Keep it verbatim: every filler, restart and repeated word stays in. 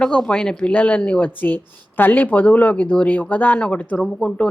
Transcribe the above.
ఎక్కడికో పోయిన పిల్లలన్నీ వచ్చి తల్లి పొదుగులోకి దూరి ఒకదాన్నొకటి తురుముకుంటూ.